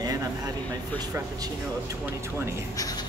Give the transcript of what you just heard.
And I'm having my first Frappuccino of 2020.